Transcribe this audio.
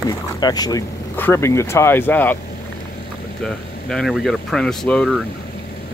Me actually cribbing the ties out. But down here we got a Prentice loader and